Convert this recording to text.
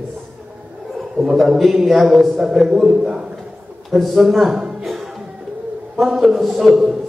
Como también me hago esta pregunta personal, ¿cuántos nosotros?